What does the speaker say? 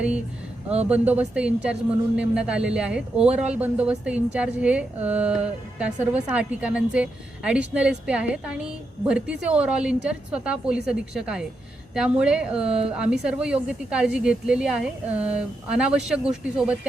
बंदोबस्त इन्चार्ज म्हणून नेमण्यात आलेले आहेत. ओव्हरऑल बंदोबस्त इन्चार्ज हे त्या सर्व सहा ठिकाणांचे ॲडिशनल SP आहेत आणि भरतीचे ओव्हरऑल इन्चार्ज स्वतः पोलीस अधीक्षक आहे. त्यामुळे आम्ही सर्व योग्य ती काळजी घेतलेली आहे. अनावश्यक गोष्टीसोबत.